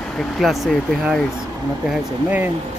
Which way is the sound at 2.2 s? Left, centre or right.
Right.